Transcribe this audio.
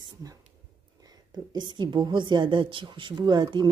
तो इसकी बहुत ज़्यादा अच्छी खुशबू आती है।